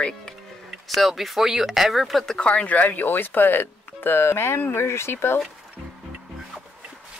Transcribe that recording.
Brake. So before you ever put the car in drive, you always put the, ma'am, where's your seatbelt?